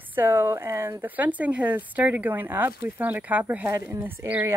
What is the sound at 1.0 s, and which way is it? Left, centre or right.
Speech, right.